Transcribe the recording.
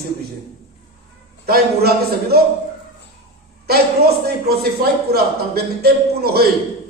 Koise. Tai mura ke sabi to, tai cross te crucified kura, tang ben epu nohoi.